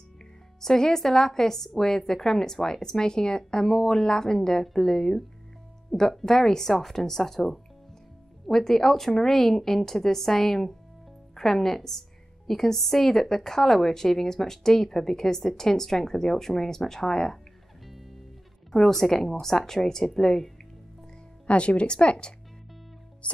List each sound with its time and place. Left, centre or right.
0.6 s a woman's voice: centre
17.8 s music: centre
18.7 s a woman's voice: centre
21.5 s speech: left
23.2 s music: left